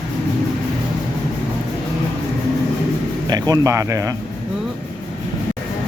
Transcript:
แต่ก้นบาทเลยเหรอ อืม